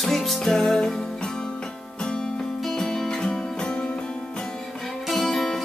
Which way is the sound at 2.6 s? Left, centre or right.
Centre.